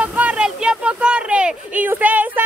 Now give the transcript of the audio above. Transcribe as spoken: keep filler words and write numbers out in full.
Corre, el tiempo corre. Y ustedes